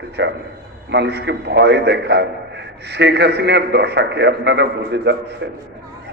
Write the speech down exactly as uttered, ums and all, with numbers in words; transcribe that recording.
চান, মানুষকে ভয় দেখান। শেখ হাসিনার দশাকে আপনারা ভুলে যাচ্ছেন।